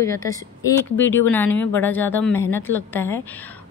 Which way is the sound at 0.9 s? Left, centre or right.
Left.